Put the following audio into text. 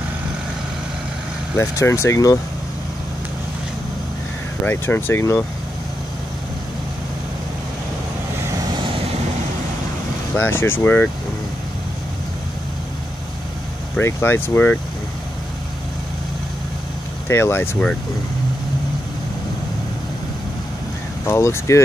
Left turn signal, right turn signal, flashers work, brake lights work, tail lights work. All looks good.